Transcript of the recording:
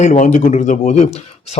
வாழ்ந்து கொண்டிருந்த போது.